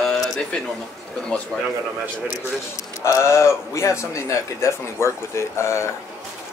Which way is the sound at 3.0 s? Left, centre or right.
Left.